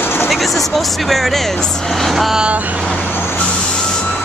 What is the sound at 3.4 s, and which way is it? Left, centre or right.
Vehicle, left.